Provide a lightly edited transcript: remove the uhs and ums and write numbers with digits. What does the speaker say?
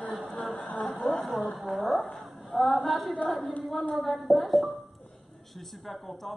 Matthew, go ahead and give me one more back and bench. Je suis super content.